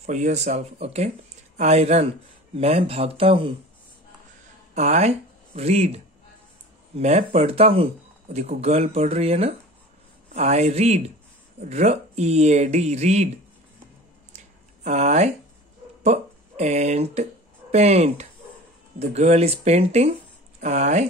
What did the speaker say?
For yourself, okay? I run, मैं भागता हूँ। I read, मैं पढ़ता हूँ। देखो गर्ल पढ़ रही है ना। I read, R E A D, read. I P ent, paint. The girl is painting. I